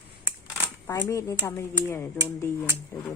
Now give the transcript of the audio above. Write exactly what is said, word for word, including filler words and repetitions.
ปลายมีดนี่ทำให้ดีๆเดี๋ยวโดนดีเดี๋ยวโดน